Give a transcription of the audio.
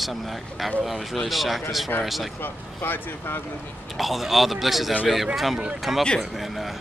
Something that I was really shocked as far as like all the blitzes that we were able to come up with, and.